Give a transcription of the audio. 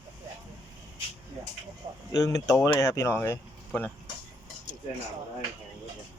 อึ่งเป็นโตเลยครับพี่น้องเอ้ยพุ่นน่ะ เส้นหนาได้แข็งด้วย.